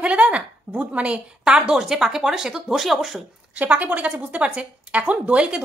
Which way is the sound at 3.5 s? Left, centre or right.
Right.